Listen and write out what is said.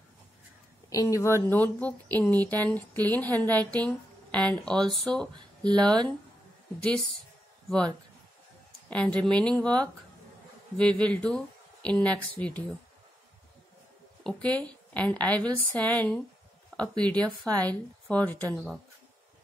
In your notebook in neat and clean handwriting, and also learn this work, and remaining work we will do in next video. Okay, and I will send a PDF file for written work.